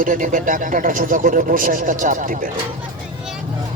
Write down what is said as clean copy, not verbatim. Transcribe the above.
নেবেন, ডাকটাটা সোজা করে বসে একটা চাপ দিবেন।